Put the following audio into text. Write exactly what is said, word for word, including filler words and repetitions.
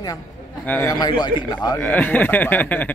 Em. À. Em hay gọi chị Nở thì em mua tặng vợ em.